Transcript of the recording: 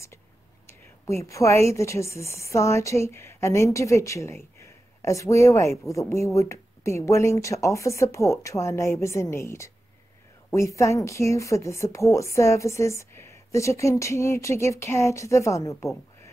We pray that as a society and individually, as we are able, that we would be willing to offer support to our neighbours in need. We thank you for the support services that are continued to give care to the vulnerable.